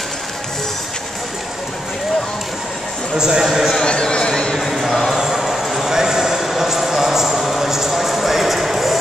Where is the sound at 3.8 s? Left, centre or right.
Left.